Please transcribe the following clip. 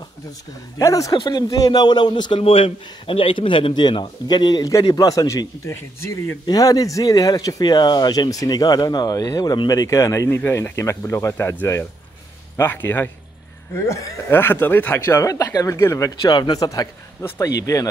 انت تسكن في المدينة؟ أنا نسكن في المدينة ولا نسكن، المهم أنا عيت منها المدينة، قال لي بلاصة نجي. انت يا أخي تزيري. هاني تزيري، هالك تشوف فيها جاي من السنغال أنا، إيه، ولا من الأمريكان، هاني باين نحكي معك باللغة تاع الجزائر. احكي هاي. حتى يضحك، شوف يضحك من قلبك، تشوف ناس تضحك، ناس طيبين.